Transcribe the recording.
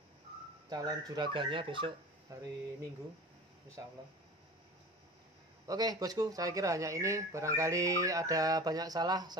Calon juragannya besok hari Minggu, insya Allah. Oke bosku, saya kira hanya ini. Barangkali ada banyak salah.